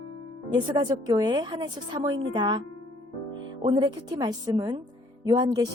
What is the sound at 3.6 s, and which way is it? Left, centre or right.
A woman's voice, centre.